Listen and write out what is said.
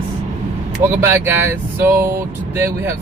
Welcome back, guys. So today we have